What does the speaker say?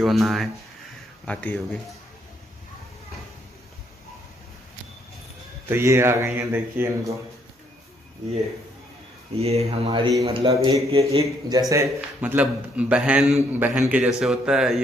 वो ना आए, आती होगी। तो ये आ गई हैं, देखिए इनको। ये हमारी मतलब एक जैसे मतलब बहन के जैसे होता है।